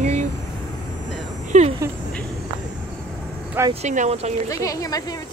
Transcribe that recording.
Hear you? No. All right, sing that one song you were just I can't hear my favorite.